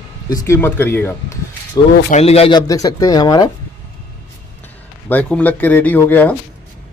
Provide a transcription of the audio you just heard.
Skip मत करिएगा। तो फाइनली गाइज आप देख सकते हैं हमारा वैक्यूम लग के रेडी हो गया है।